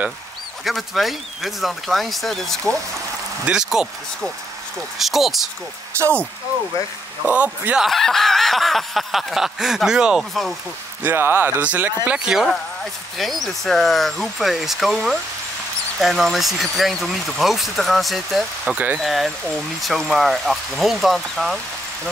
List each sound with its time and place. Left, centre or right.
0.7 s speech: centre
3.4 s speech: centre
4.9 s speech: centre
7.2 s speech: right
7.9 s speech: centre
11.0 s speech: right
13.2 s speech: centre
18.7 s speech: centre
19.0 s speech: centre